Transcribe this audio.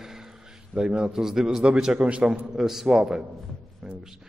dajmy na to, zdobyć jakąś tam sławę.